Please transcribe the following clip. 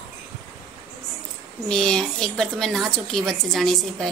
मैं एक बार तो मैं नहा चुकी हूँ बच्चे जाने से पहले।